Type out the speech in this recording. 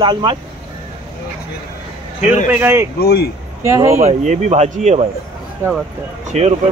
लाल माठ 6 रुपए का एक। दो ही। लो क्या है? भाई, ये भी भाजी है भाई। क्या बात है। 6 रुपए।